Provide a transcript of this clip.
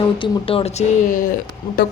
ஊற்றி முட்டை உடச்சி முட்டை.